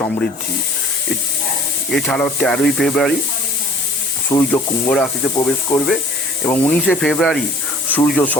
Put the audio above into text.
সমৃদ্ধি। এছাড়াও 13ই ফেব্রুয়ারি সূর্য কুম্ভ রাশিতে প্রবেশ করবে এবং 19শে ফেব্রুয়ারি সূর্য।